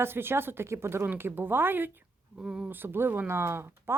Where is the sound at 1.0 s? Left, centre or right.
Right.